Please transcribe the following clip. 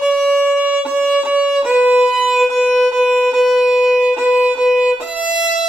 (no speech)